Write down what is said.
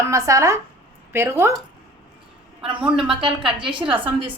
మసాలా, పెరుగు, మనం 3 నిమ్మకాయలు కట్ చేసి రసం.